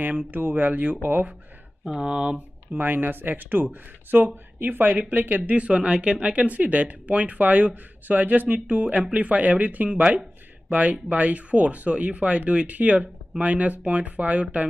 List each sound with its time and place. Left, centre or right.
0.0 s speech: right
2.0 s speech: centre
2.8 s speech: right